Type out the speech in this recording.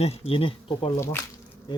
Yeni toparlama.